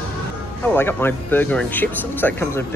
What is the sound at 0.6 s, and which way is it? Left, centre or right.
Speech, centre.